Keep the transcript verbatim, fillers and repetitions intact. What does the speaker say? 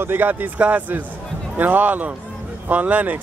They got these classes in Harlem, on Lenox.